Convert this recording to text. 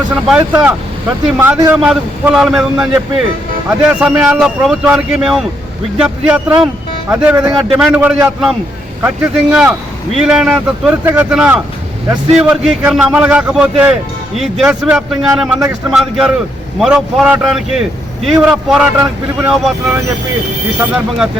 బాధ్యత ప్రతి మాదిగ మాదిగ కులాల మీద ఉందని చెప్పి అదే సమయాల్లో ప్రభుత్వానికి మేము విజ్ఞప్తి చేస్తున్నాం, అదేవిధంగా డిమాండ్ కూడా చేస్తున్నాం. ఖచ్చితంగా వీలైనంత త్వరితగతిన ఎస్సీ వర్గీకరణ అమలు కాకపోతే ఈ దేశవ్యాప్తంగానే మందకృష్ణ మాదిగ గారు మరో పోరాటానికి, తీవ్ర పోరాటానికి పిలుపునివ్వబోతున్నారని చెప్పి ఈ సందర్భంగా.